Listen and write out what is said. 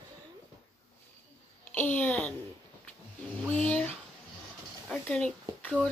And we are gonna go.